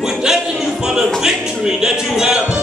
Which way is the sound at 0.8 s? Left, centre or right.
Centre.